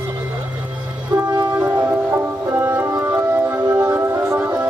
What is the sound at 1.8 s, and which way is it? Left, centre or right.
Music, right.